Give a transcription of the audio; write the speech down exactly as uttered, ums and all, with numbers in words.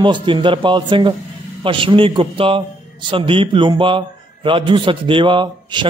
Satinderpal Singh, Ashwani Gupta, Sandeep Lumba, Raju Sachdeva.